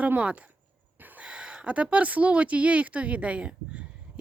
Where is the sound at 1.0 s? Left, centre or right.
Right.